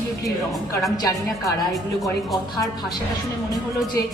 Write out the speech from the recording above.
রং, কারণ আমি জানি না কারা এগুলো করে। কথার ভাষাটা শুনে মনে হলো যে।